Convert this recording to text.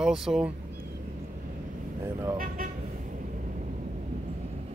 Also. And.